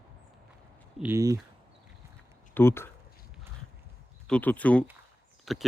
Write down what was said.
І тут оцю таке.